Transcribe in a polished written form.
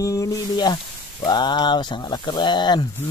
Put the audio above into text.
Ini dia. Wow, sangatlah keren.